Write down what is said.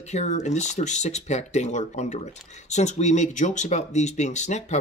Carrier, and this is their 6-pack dangler under it. Since we make jokes about these being snack